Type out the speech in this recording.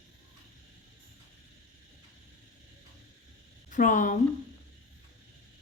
From.